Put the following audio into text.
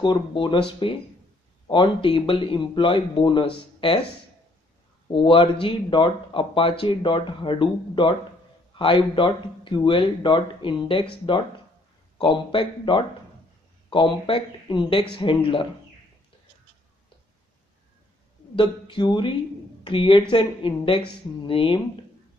Bonus pay on table employee bonus as org.apache.hadoop.hive.ql.index.compact.compact index handler. The query creates an index named